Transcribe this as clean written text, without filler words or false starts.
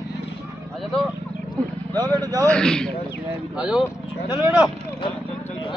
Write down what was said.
आ जाओ, जाओ बेटा जाओ, आ जाओ, चलो बेटा।